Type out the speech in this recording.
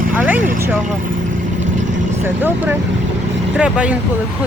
Але нічого, все добре. Треба інколи входити.